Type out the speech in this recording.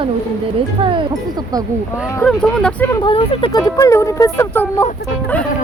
오신데 메탈 다 쓰셨다고. 그럼 저번 낚시방 다녀오실 때까지 빨리 우리 배스 잡자, 엄마.